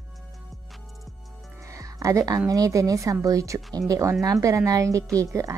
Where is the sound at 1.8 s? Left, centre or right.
Right.